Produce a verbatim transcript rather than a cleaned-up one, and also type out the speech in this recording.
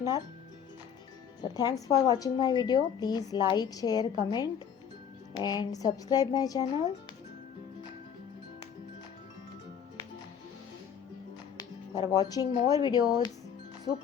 तर thanks for watching my video. Please like, share, comment and subscribe my channel. For watching more videos.